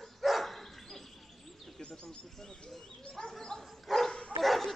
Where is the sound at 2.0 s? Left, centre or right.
Centre.